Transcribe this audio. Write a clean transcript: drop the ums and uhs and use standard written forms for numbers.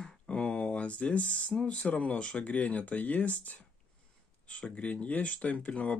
О, а здесь, ну, все равно шагрень это есть. Шагрень есть штемпельного.